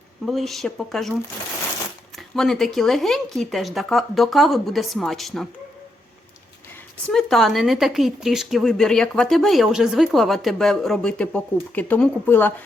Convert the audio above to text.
Ближче покажу. Вони такі легенькі і теж до кави буде смачно. Сметани не такий трішки вибір, як в АТБ. Я вже звикла в АТБ робити покупки, тому купила.